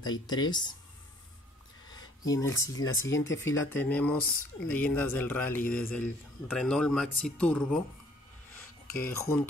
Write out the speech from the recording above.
3. Y en la siguiente fila tenemos leyendas del rally, desde el Renault Maxi Turbo, que junto